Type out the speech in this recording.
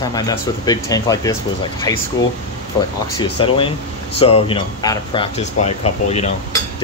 Time I messed with a big tank like this was like high school for like oxyacetylene. So, you know, out of practice by a couple, you know,